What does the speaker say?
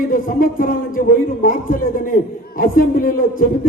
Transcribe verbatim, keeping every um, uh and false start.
ఐదు సంవత్సరాల నుంచి వైరు మార్చలేదని అసెంబ్లీలో చెబితే.